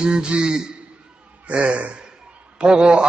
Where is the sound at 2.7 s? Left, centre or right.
Right.